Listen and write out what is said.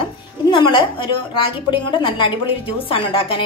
ഇന്ന് നമ്മൾ ഒരു റാഗിപ്പൊടിയും കൊണ്ട് നല്ല അടിപൊളി ഒരു ജ്യൂസാണ് ഉണ്ടാക്കാനായിട്ട്.